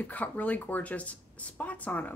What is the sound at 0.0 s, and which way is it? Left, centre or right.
Speech, left.